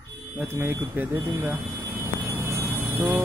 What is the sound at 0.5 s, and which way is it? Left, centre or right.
Speech, right.